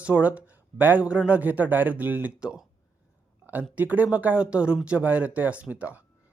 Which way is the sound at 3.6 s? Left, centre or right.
Centre.